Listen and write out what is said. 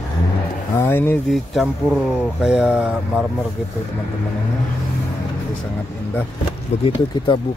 Nah, ini dicampur kayak marmer gitu teman-teman ini. Jadi sangat indah. Begitu kita buka.